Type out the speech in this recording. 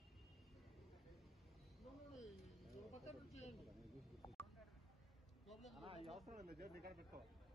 అవసరం లేదు, నీ కాడ పెట్టుకో.